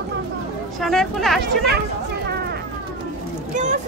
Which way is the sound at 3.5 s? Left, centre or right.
Right.